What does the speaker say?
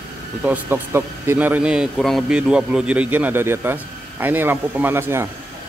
Untuk stok-stok thinner ini kurang lebih 20 jerigen ada di atas. Nah, ini lampu pemanasnya.